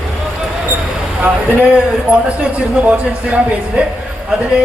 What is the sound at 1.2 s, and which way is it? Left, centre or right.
A man's voice, right.